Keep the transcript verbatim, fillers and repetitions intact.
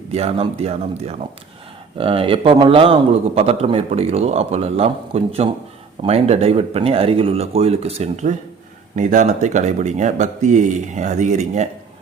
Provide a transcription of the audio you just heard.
தியானம், தியானம், தியானம். அஹ் எப்பமெல்லாம் உங்களுக்கு பதற்றம் ஏற்படுகிறதோ அப்போதெல்லாம் கொஞ்சம் மைண்டை டைவர்ட் பண்ணி அருகில் உள்ள கோயிலுக்கு சென்று நிதானத்தை கடைபிடிங்க, பக்தியை அதிகரிங்க.